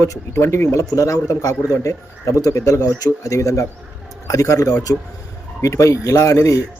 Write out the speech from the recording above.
ఇటువంటివి మళ్ళీ పునరావృతం కాకూడదు అంటే ప్రభుత్వ పెద్దలు కావచ్చు, అదేవిధంగా అధికారులు కావచ్చు, వీటిపై ఎలా అనేది.